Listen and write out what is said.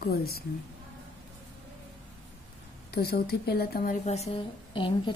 ગર્લ્સનું. તો સૌથી પહેલાં તમારી પાસે એન.